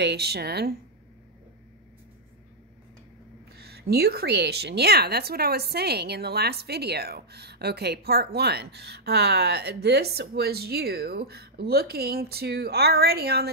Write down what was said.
New creation. Yeah, that's what I was saying in the last video. Okay, part one. This was you looking to already on the